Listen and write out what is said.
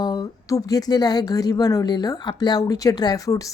तूप घेतलेलं आहे घरी बनवलेलं. आपल्या आवडीचे ड्रायफ्रूट्स.